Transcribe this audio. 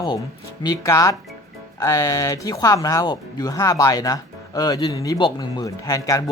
ผมมีการ์ด ที่คว่ำนะครับผมอยู่ 5 ใบนะ เอออยู่ในนี้บวก 10,000 แทนการบ